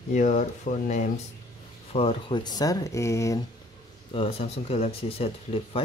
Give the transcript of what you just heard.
Your phone names for Quickshare in Samsung Galaxy Z Flip 5.